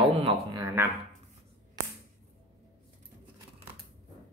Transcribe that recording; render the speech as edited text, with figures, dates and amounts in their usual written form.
41 5.